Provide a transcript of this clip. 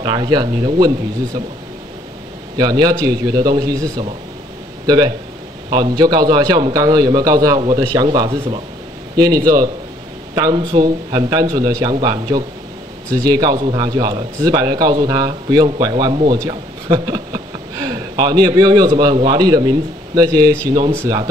达一下你的问题是什么，对吧？你要解决的东西是什么，对不对？好，你就告诉他，像我们刚刚有没有告诉他我的想法是什么？因为你只有当初很单纯的想法，你就直接告诉他就好了，直白的告诉他，不用拐弯抹角。好，你也不用用什么很华丽的名字，那些形容词啊。